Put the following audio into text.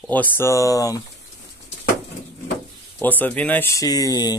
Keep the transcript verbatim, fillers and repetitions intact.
O să, o să vină și